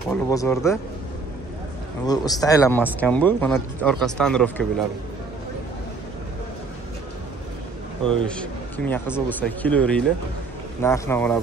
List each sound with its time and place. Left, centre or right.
0.1 s speech: centre
2.0 s speech: centre
8.0 s speech: centre